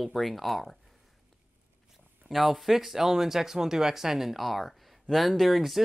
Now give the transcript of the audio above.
Ring R. Now, fixed elements x1 through xn in R. Then there exists